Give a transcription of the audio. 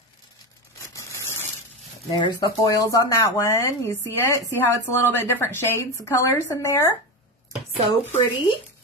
There's the foils on that one. You see it? See how it's a little bit different shades, colors in there? So pretty.